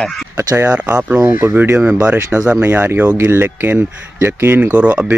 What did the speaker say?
अच्छा यार, आप लोगों को वीडियो में बारिश नज़र नहीं आ रही होगी, लेकिन यकीन करो अभी।